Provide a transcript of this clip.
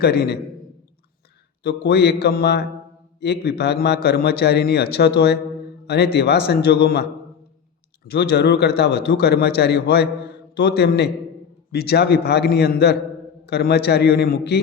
કરીને. તો કોઈ એકમમાં એક વિભાગમાં કર્મચારીની અછત હોય અને તેવા સંજોગોમાં જો જરૂર કરતાં વધુ કર્મચારી હોય તો તેમને બીજા વિભાગની અંદર કર્મચારીઓને મૂકી.